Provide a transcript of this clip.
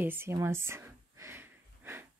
Esse umas.